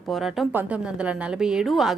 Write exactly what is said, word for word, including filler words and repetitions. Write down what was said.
పోరాటం పంతొమ్మిది వందల నలభై ఏడు.